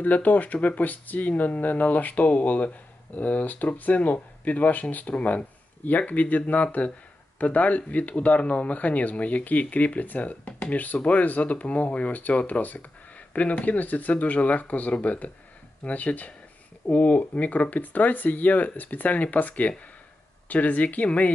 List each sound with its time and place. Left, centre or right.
0.0 s speech: left